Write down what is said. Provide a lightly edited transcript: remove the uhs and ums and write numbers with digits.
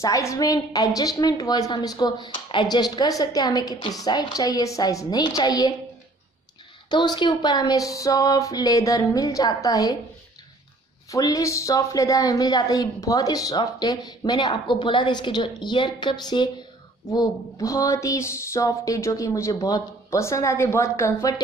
Size में adjustment wise हम इसको एडजस्ट कर सकते हैं, हमें कितनी साइज चाहिए, साइज नहीं चाहिए। तो उसके ऊपर हमें सॉफ्ट लेदर मिल जाता है, fully soft leather हमें मिल जाता है। बहुत ही सॉफ्ट है। मैंने आपको बोला था इसके जो ईयर कप्स है वो बहुत ही सॉफ्ट है, जो कि मुझे बहुत पसंद आते हैं, बहुत कंफर्टेबल।